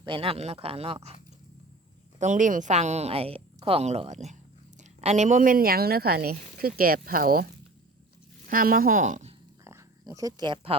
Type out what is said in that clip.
ไปนำนะคะเนาะ ตรงริมฝั่งไอ้คลองหลอดนี่ อันนี้โมเมนหยังเนอะค่ะนี่ คือแกบเผา ห้ามมาห้องค่ะนี่คือแกบเผา